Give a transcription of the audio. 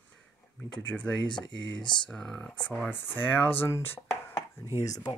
Mintage of these is 5,000, and here's the box.